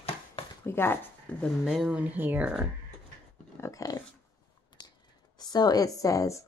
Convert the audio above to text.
We got the moon here. Okay. So it says,